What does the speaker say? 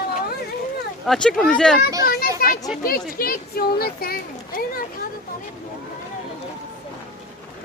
Açık mı müze? Sonra sen geç geç yolunu sen.